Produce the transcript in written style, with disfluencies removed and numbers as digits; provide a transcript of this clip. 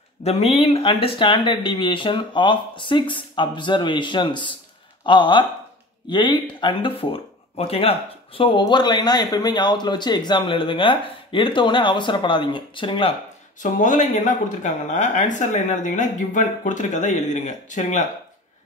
The mean and standard deviation of 6 observations are 8 and 4. ஓகேங்களா? So ஒவ்வொரு லைனாக எப்பயுமே ஞாபகத்தில் வச்சு எக்ஸாமில் எழுதுங்க, எடுத்த உடனே அவசரப்படாதீங்க. சரிங்களா? ஸோ முதல்ல இங்கே என்ன கொடுத்துருக்காங்கன்னா ஆன்சரில் என்ன எழுதுங்கன்னா கிவன் கொடுத்துருக்கதை எழுதிருங்க. சரிங்களா?